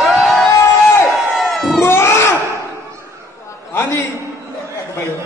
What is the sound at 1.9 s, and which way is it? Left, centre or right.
Speech, left.